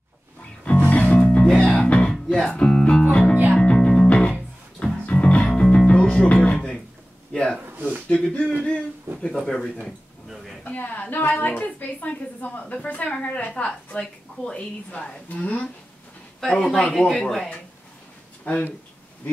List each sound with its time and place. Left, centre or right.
0.7 s music: left
7.6 s a sound: right
8.1 s a man's voice: left
10.6 s a woman's voice: left
13.1 s a woman's voice: centre
15.2 s a woman's voice: left
16.4 s a man's voice: centre
18.5 s a woman's voice: left